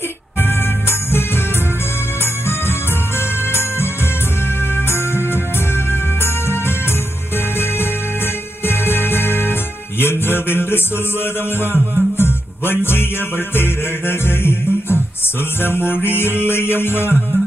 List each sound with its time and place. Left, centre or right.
0.4 s music: left
8.6 s music: left